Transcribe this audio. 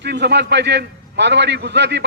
मुस्लिम समाज पाहिजे, मारवाडी, गुजराती.